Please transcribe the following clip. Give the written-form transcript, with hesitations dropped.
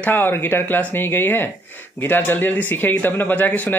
था और guitar class नहीं गई है। गिटार जल्दी जल्दी सीखेगी तब ना बजा के सुनाएगी।